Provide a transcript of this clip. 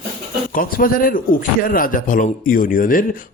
কক্সবাজারের উখিয়ার রাজাপালং ইউনিয়নের